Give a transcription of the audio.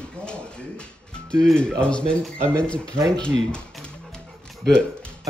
God, dude. Dude, I meant to prank you, but I